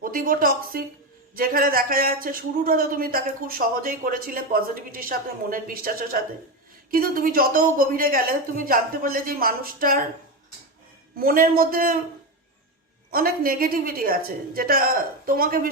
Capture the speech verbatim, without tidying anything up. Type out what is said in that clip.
অতীব টক্সিক, যেখানে দেখা যাচ্ছে শুরুটা তো তুমি তাকে খুব সহজেই করেছিলে পজিটিভিটির সাথে, মনের বিশ্বাসের সাথে, কিন্তু তুমি যত গভীরে গেলে তুমি জানতে পারলে যে মানুষটার মনের মধ্যে অনেক নেগেটিভিটি আছে, যেটা তোমাকে।